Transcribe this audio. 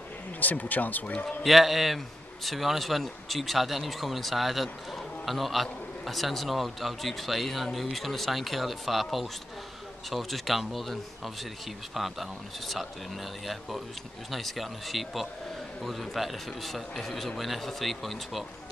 Simple chance for you. Yeah, to be honest, when Dukes had it and he was coming inside, I tend to know how Dukes plays, and I knew he was going to try and curl it far post. So I've just gambled, and obviously the keeper's palmed out and I just tapped it in really, yeah. But it was nice to get on the sheet, but it would have been better if it was a winner for 3 points, but.